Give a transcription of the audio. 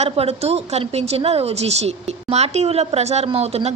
పడుతూ కనిపించిన రిషి. మా టీవీలో ప్రసారమవుతున్న.